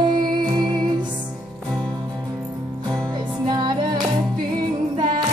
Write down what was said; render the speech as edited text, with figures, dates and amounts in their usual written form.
There's not a thing that